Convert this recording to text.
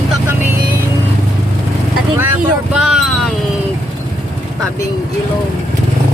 Punta kami Tabing ilog. Riverbank. Tabing ilog.